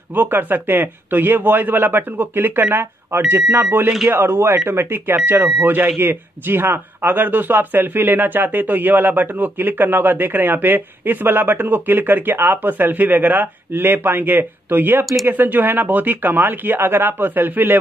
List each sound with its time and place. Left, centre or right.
0.1 s a man's voice: right